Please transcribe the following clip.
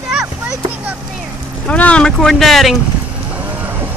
That blue thing up there. Hold on, I'm recording Daddy.